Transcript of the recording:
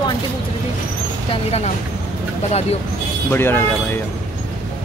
Aunty पूछ रही थी चैनल का नाम बता दियो। बढ़िया लग रहा है भाई।